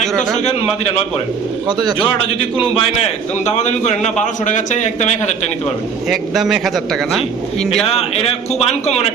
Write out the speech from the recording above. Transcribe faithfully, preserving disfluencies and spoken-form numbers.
এক দশকের, মাদিরা নয় পরে। কত যাচ্ছে? জোড়াটা যদি কোনো ভাই নেয়, একদম দামাদামি করেন না, বারোশো টাকা চাই, একদম এক হাজার টাকা নিতে পারবেন। একদম এক হাজার টাকা না? জি। ইন্ডিয়ান। এটা এটা খুব আনকমন।